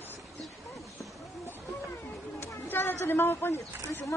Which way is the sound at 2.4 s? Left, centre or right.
Left.